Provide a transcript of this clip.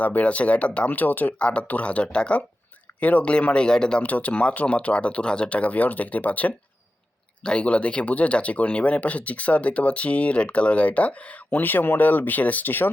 বেড়াচ্ছে গাড়িটার দাম হচ্ছে 78,000 টাকা। হিরো গ্লেমার এই গাড়িটার দাম হচ্ছে মাত্র মাত্র 78,000 টাকা। ভিউয়ার্স, দেখতে পাচ্ছেন, গাড়িগুলো দেখে বুঝে যাচাই করে নেবেন। এপাশে জিক্সার দেখতে পাচ্ছি, রেড কালার গাড়িটা, 19-এর মডেল, 20-এর রেজিস্ট্রেশন।